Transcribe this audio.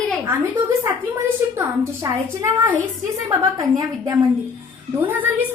आम्ही दोघे सातवीमध्ये शिकतो. आमच्या शाळेचे नाव आहे श्री साईबाबा कन्या विद्या मंदिर. 2020.